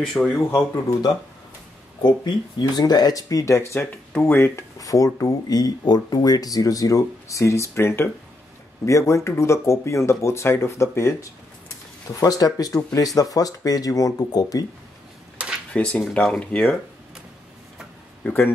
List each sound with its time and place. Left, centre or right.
0.0 s speech: centre
0.3 s speech: left
2.0 s speech: left
4.7 s speech: left
12.1 s speech: left
15.4 s a sound: centre
15.7 s speech: centre
18.2 s speech: left